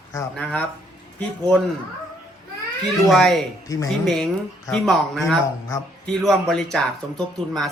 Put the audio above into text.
ครับ นะครับ พี่พล พี่รวย พี่เหม็ง พี่เหม็ง ครับ พี่หม่องนะครับ พี่หม่องครับ ที่ร่วมบริจาคสมทบทุนมา